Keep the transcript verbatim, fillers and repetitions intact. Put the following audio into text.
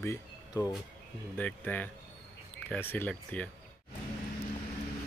भी, तो देखते हैं कैसी लगती है।